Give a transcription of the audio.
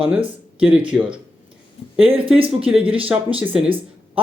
Gerekiyor. Eğer Facebook ile giriş yapmış iseniz.